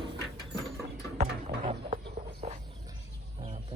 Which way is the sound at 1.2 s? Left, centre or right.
Right.